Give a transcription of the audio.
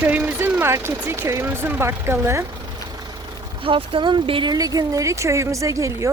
Köyümüzün marketi, köyümüzün bakkalı. Haftanın belirli günleri köyümüze geliyor.